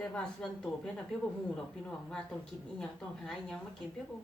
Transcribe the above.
แต่ว่าส่วนตัวเพชรน่ะเพชรบ่ฮู้ดอกพี่น้องว่าต้องกินอีหยังต้องหาอีหยังมากินเพชรบ่